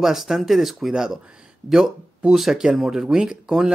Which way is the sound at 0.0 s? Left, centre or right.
Centre.